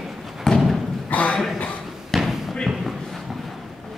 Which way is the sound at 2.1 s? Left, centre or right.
Centre.